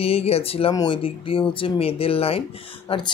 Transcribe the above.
দিয়ে গেছিলাম ওই দিক দিয়ে হচ্ছে মেয়েদের লাইন, আর।